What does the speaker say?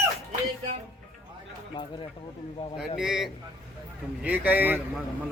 त्यांनी जे काही.